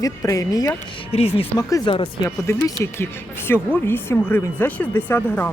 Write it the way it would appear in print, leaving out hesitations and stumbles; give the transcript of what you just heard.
Від премія. Різні смаки. Зараз я подивлюсь, які. Всього 8 гривень за 60 грам.